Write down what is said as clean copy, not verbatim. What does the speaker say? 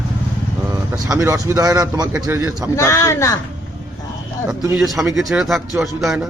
তা স্বামীর অসুবিধা হয় না তোমাকে ছেড়ে যে স্বামী থাকছে? না না। তা তুমি যে স্বামীকে ছেড়ে থাকছো, অসুবিধা হয় না?